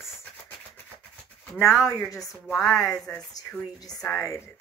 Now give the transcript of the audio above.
Now you're just wise as to who you decide